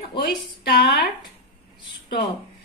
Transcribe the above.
ওই start stop.